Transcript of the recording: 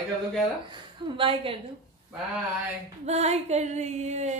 कर दो क्या? बाय कर दो। बाय बाय कर रही है।